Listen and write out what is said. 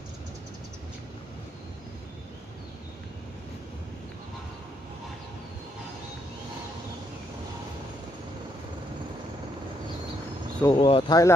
So Thái Lan.